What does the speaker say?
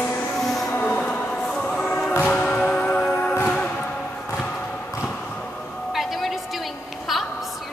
All right, then we're just doing hops. You're